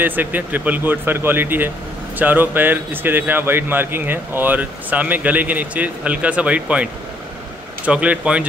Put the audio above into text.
ले सकते हैं, ट्रिपल कोट फर क्वालिटी है। चारों पैर इसके देख रहे हैं आप, वाइट मार्किंग है और सामने गले के नीचे हल्का सा white point, chocolate point.